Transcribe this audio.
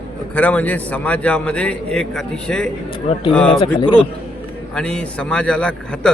खरं म्हणजे समाजामध्ये एक अतिशय विकृत आणि समाजाला घातक.